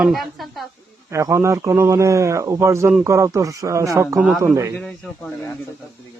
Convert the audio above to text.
এখন আর কোনো মানে উপার্জন করা তো সক্ষমতা নেই। বসে রয়েছে, উপার্জন করে।